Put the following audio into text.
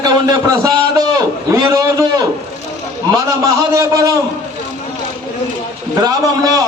ఉండే ప్రసాద్ ఈ రోజు మన మహదేవపురం గ్రామంలో.